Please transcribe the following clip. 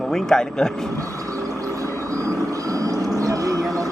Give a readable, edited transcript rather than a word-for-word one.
วิ่งไกลเหลือเกิน วิ่งเงี้ยรถ